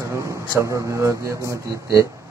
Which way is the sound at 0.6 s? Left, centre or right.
Right.